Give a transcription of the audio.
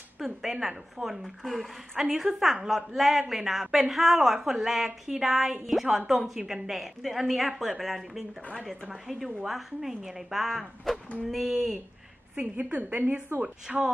ตื่นเต้นอ่ะทุกคน คืออันนี้คือสั่งล็อตแรกเลยนะ เป็น 500 คนแรกที่ได้อีช้อนตวงครีมกันแดด อันนี้แอบเปิดไปแล้วนิดนึง แต่ว่าเดี๋ยวจะมาให้ดูว่าข้างในมีอะไรบ้าง นี่ สิ่งที่ตื่นเต้นที่สุดช้